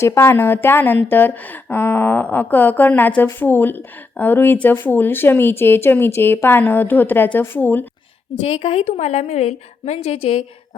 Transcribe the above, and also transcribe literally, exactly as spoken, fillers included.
पानं, त्यानंतर क कर्णाचं फूल, रुईचं फूल, शमीचे चमीचे पानं, धोत्र्याचं फूल, जे काही तुम्हाला मिळेल, म्हणजे जे.